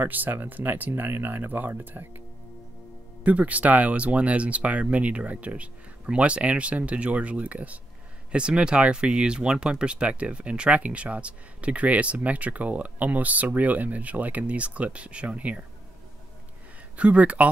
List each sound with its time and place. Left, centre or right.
0.0 s speech: right
3.3 s speech: right
16.9 s speech: right